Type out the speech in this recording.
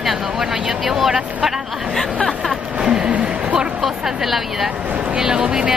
Bueno, yo llevo horas parada por cosas de la vida. Y luego vine.